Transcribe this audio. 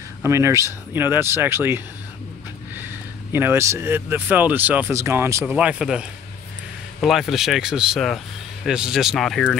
I mean, there's, you know, that's actually, you know, the felt itself is gone, so the life of the shakes is just not here.